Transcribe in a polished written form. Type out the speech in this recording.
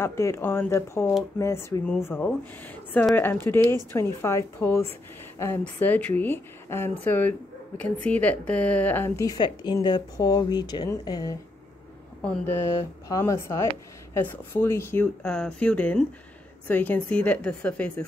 Update on the paw mass removal. So today is 25 post surgery. So we can see that the defect in the paw region on the palmar side has fully healed, filled in. So you can see that the surface is